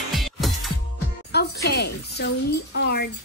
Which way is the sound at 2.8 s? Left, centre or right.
Left.